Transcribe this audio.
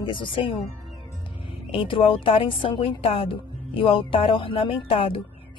Diz o Senhor. Entre o altar ensanguentado e o altar ornamentado,